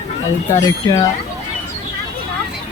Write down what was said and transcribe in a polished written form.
তার একটা।